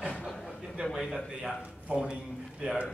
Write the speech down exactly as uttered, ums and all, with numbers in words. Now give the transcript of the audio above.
In the way that they are phoning, they are.